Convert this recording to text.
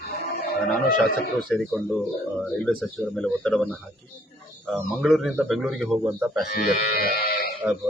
ನಾನು ಶಾಸಕರು ಸೇರಿಕೊಂಡು ರೈಲ್ವೆ ಸಚಿವರ ಮೇಲೆ ಒತ್ತಡವನ್ನು ಹಾಕಿ ಮಂಗಳೂರಿನಿಂದ ಬೆಂಗಳೂರಿಗೆ ಹೋಗುವಂಥ ಪ್ಯಾಸೆಂಜರ್.